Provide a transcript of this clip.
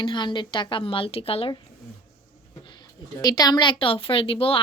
900 টাকা, multi colour. এটা আমরা একটা অফার দিব।